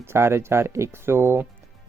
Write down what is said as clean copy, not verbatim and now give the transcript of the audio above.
4100.